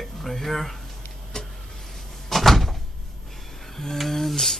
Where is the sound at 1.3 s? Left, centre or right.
Centre.